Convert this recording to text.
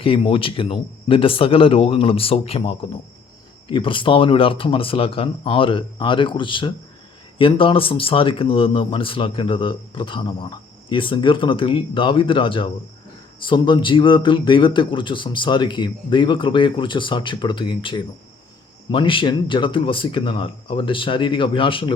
മോചിക്കുന്നു, നിന്റെ സകല രോഗങ്ങളും സൗഖ്യമാക്കുന്നു. ഈ പ്രസ്താവനയുടെ അർത്ഥം മനസ്സിലാക്കാൻ ആര് ആരെക്കുറിച്ച് എന്താണ് സംസാരിക്കുന്നതെന്ന് മനസ്സിലാക്കേണ്ടത് പ്രധാനമാണ്. ഈ സങ്കീർത്തനത്തിൽ ദാവീദ് രാജാവ് സ്വന്തം ജീവിതത്തിൽ ദൈവത്തെക്കുറിച്ച് സംസാരിക്കുകയും ദൈവകൃപയെക്കുറിച്ച് സാക്ഷ്യപ്പെടുത്തുകയും ചെയ്യുന്നു. മനുഷ്യൻ ജഡത്തിൽ വസിക്കുന്നതിനാൽ അവന്റെ ശാരീരിക അഭിലാഷങ്ങൾ.